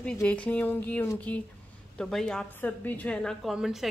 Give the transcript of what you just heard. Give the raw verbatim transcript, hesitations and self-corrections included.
भी देख ली होंगी उनकी। तो भाई आप सब भी जो है ना कमेंट।